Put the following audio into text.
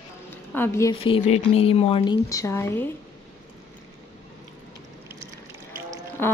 अब ये फेवरेट मेरी मॉर्निंग चाय।